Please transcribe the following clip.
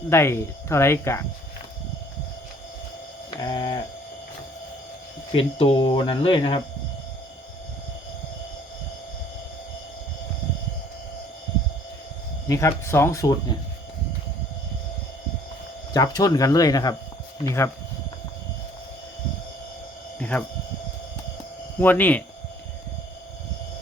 ได้เท่าไรกะ เป็นตัวนั้นเลยนะครับ นี่ครับสองสูตรเนี่ย จับชนกันเลยนะครับ นี่ครับ นี่ครับ งวดนี้